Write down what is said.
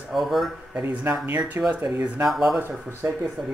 over, that he is not near to us, that he does not love us or forsake us, that he